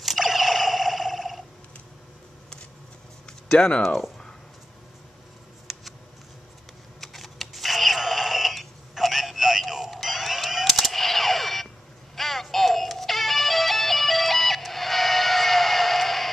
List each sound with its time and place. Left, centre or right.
0.0 s camera: centre
3.3 s a sound: centre
3.8 s speech: centre
5.7 s scissors: centre
7.0 s a sound: centre
12.2 s music: centre